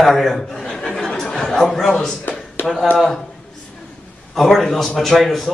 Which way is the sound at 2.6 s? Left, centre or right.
Left.